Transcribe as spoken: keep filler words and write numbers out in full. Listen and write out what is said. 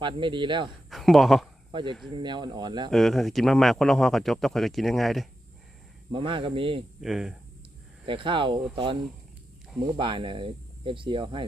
ฟันไม่ดีแล้ว บ่ ก็จะกินแนวอ่อนๆแล้ว เออข้อยก็กินมาม่าคนละห่อก็จบแต่ข้อยก็กินง่ายๆเด้ มาม่าก็มี เออ แต่ข้าวตอนมื้อบ่ายเนี่ย FC เอาให้